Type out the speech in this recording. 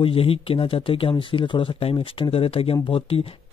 वो यही कहना चाहते हैं कि हम इसीलिए थोड़ा सा टाइम एक्सटेंड करें ताकि हम बहुत ही।